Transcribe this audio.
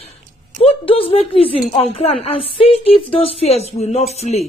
Put those mechanisms on ground and see if those fears will not flee.